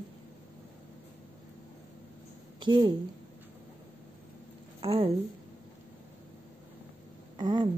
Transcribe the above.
K, L, M.